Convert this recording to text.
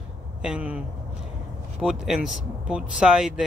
And put side.